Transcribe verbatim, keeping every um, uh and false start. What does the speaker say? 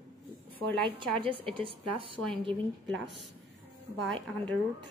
For like charges it is plus, so I am giving plus by under root.